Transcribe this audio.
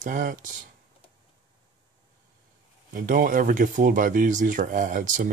That. And don't ever get fooled by these. These are ads, so